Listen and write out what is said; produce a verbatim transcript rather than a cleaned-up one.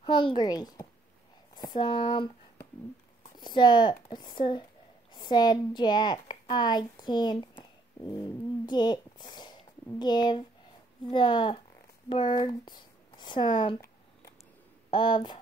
Hungry. Some, so, so, said Jack. I can get give the birds some of.